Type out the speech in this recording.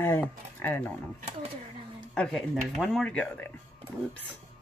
I don't know. Those are done. Okay, and there's one more to go there. Whoops.